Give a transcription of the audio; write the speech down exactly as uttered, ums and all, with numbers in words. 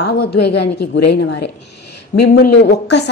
భావోద్వేగానికి గురైన వారే. మిమ్మల్ని ఒక్కసారి.